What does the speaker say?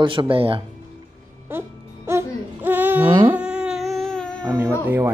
Also, Bea. Hmm? Mami, what do you want?